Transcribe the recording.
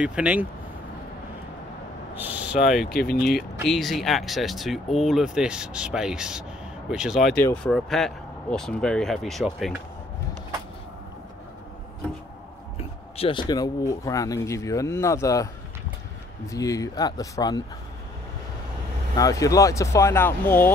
Opening, so giving you easy access to all of this space, which is ideal for a pet or some very heavy shopping. Just going to walk around and give you another view at the front. Now, if you'd like to find out more